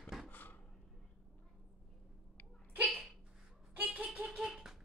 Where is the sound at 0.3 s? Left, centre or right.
Left.